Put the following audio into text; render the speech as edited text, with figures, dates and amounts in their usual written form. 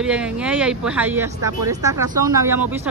Bien en ella y pues ahí está. Por esta razón no habíamos visto.